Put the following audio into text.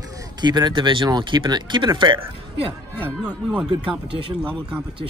Keeping it divisional and keeping it fair. Yeah. We want good competition, level competition.